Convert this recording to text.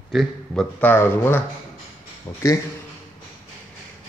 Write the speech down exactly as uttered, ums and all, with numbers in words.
Okey, betal semualah. Okey.